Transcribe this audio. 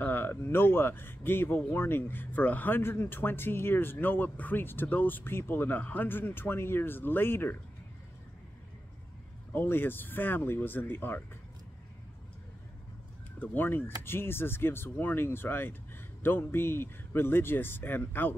Noah gave a warning. For 120 years, Noah preached to those people, and 120 years later, only his family was in the ark. The warnings, Jesus gives warnings, right? Don't be religious and